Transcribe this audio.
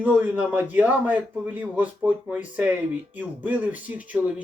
Війною на Мадіама, як повелів Господь Мойсеєві, і вбили всіх чоловіків.